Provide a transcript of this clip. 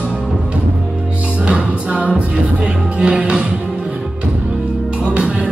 Sometimes you're thinking.